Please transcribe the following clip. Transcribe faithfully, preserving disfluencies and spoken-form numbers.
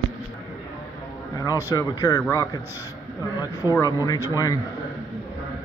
And also we carry rockets, uh, like four of them on each wing.